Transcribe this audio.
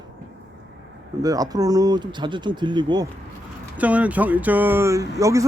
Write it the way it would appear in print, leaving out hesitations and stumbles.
근데 앞으로는 좀 자주 좀 들리고, 여기서.